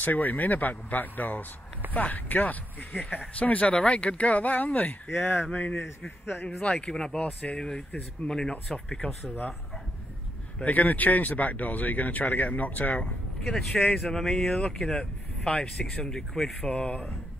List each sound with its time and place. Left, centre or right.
0.0 s speech: left
5.0 s speech: left
6.4 s speech: left
6.9 s speech: centre
7.2 s speech: left
8.3 s speech: centre
10.6 s speech: left
14.0 s speech: centre
16.6 s speech: left